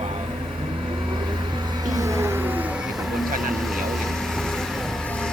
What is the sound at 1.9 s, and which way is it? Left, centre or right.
Vehicle, right.